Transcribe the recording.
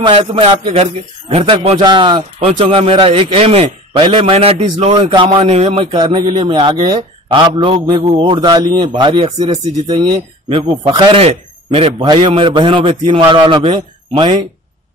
आया तो मैं आपके घर तक पहुंचूंगा। मेरा एक एम है, पहले माइनॉरिटीज लोगों के काम आने हुए मैं करने के लिए मैं आगे है। आप लोग मेरे को वोट डालिए, भारी अक्सरियत से जीतेंगे। मेरे को फख्र है मेरे भाइयों मेरे बहनों पे, 3 वार्ड वालों पे। मैं।